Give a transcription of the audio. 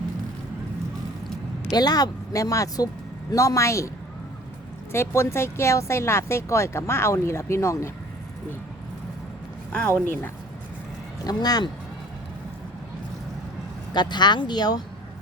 เวลาแม่มาซุปหน่อไม้ ใส่ป่นใส่แก้วใส่ลาบใส่ก้อยก็มาเอานี่ล่ะพี่น้องเนี่ย นี่ มาเอานี่ล่ะ งามๆ กระถางเดียว